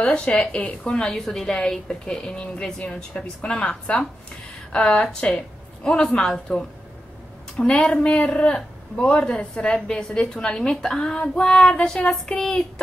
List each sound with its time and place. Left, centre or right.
0.0 s a woman's voice: centre